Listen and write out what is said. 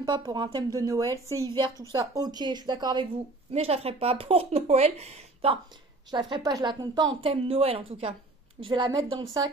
Pas pour un thème de Noël, c'est hiver, tout ça, ok, je suis d'accord avec vous, mais je la ferai pas pour Noël. Enfin, je la ferai pas, je la compte pas en thème Noël en tout cas. Je vais la mettre dans le sac.